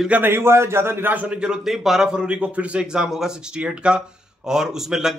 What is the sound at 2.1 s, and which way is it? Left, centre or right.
A man's voice, right.